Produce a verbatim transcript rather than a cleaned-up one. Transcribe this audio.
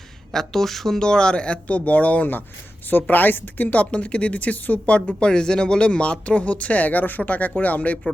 এত সুন্দর আর এত বড় ওড়না। সো প্রাইস কিন্তু আপনাদেরকে দিয়ে দিচ্ছি সুপার ডুপার রিজনেবলে, মাত্র হচ্ছে এগারোশো টাকা করে আমরা এই।